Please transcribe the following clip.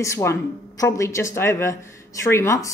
This one, probably just over 3 months.